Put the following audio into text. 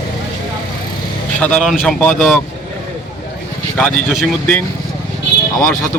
সাধারণ সম্পাদক গাজী জসিমউদ্দিন, আমার সাথে।